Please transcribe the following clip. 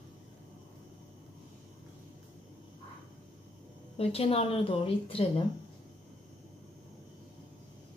Böyle kenarlara doğru ittirelim.